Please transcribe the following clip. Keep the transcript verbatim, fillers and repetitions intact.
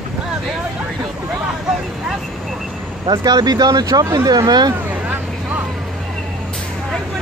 That's gotta be Donald Trump in there, man.